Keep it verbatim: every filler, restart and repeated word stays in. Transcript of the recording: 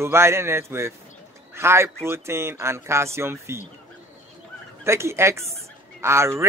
Providing it with high protein and calcium feed. Turkey eggs are rich.